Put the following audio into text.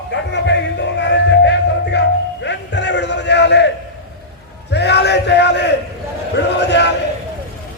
ఘటనపై హిందువులను అరెస్ట్ బేషరతుగా వెంటనే విడుదల చేయాలి, చేయాలి, చేయాలి, విడుదల చేయాలి.